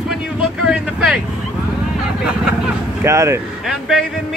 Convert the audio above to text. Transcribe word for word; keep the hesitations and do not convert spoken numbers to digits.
When you look her in the face. Got it. And bathe in